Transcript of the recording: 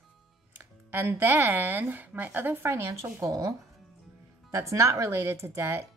And then my other financial goal that's not related to debt